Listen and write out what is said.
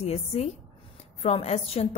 ICSE from S. Chand.